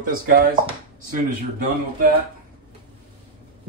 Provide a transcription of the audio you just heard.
This, guys, as soon as you're done with that,